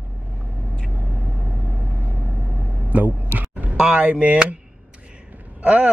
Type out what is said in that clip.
Nope. All right, man.